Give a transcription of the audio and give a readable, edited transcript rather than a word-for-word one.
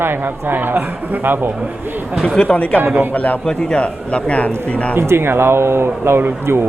ช่ครับใช่ครับครับผม คือตอนนี้กลับมารวมกันแล้วเพื่อที่จะรับงานปีหน้า จริงๆอ่ะเราอยู่